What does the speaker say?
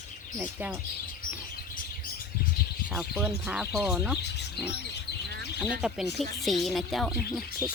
นะเจ้า สาวเฟิร์นพาผ่อเนาะ อันนี้ก็เป๋นพริกสีนะเจ้า นี่พริก